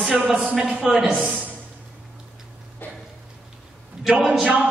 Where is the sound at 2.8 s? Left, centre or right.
Left.